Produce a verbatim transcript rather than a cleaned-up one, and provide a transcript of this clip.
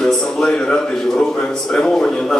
Асамблеї Ради Європи, спрямовані на